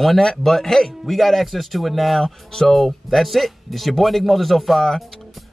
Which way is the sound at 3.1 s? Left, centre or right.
Centre.